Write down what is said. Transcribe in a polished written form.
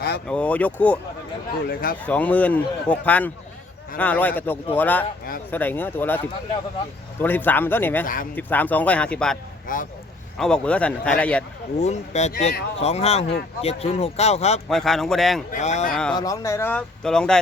ครับ โอ้ยกคู่ คู่เลยครับ 26,500กระตกตัวละ ครับ เท่าไหร่เงี้ยตัวละ10ตัวละ13ต้นนี่ไหม 13 13 250 บาท ครับ เอาบอกเบอร์สันรายละเอียด 0872567069 ครับ ห้อยคาหนองบัวแดง ครับต่อรองได้นะครับ ตัวลองได้